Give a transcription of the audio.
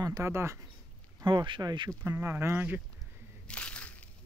Montada rocha aí, chupando laranja.